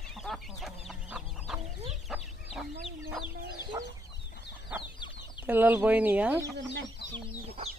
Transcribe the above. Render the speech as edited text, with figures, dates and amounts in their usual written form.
పిల్లలు పోయినాయా?